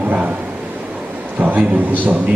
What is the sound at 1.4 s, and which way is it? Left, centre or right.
Speech, right.